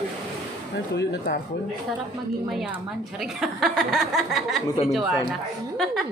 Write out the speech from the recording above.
Ay, tuyo na tapon. Sarap maging mayaman. Charing. Si Joanna.